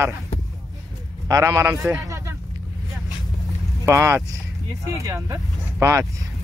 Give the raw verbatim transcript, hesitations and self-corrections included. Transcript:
आराम आराम से। पाँच। एसी है क्या अंदर? पाँच।